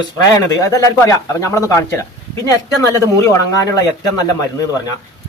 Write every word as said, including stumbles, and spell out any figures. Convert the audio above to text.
Spray ആണിത്. അതെല്ലാവർക്കും അറിയാം. അപ്പൊ നമ്മളൊന്ന് കാണിച്ചു തരാം. പിന്നെ ഏറ്റവും നല്ലത് മുറി ഉണങ്ങാനുള്ള ഏറ്റവും നല്ല മരുന്ന് എന്ന് പറഞ്ഞാൽ.